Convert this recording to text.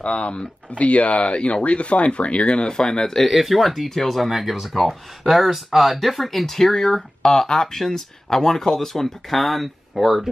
You know, read the fine print. You're going to find that. If you want details on that, give us a call. There's different interior options. I want to call this one pecan, or